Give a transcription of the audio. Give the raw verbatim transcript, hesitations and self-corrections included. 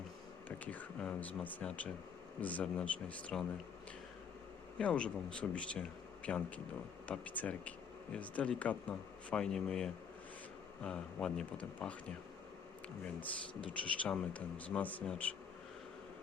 Takich e, wzmacniaczy z zewnętrznej strony. Ja używam osobiście pianki do tapicerki. Jest delikatna, fajnie myje, ładnie potem pachnie, więc doczyszczamy ten wzmacniacz.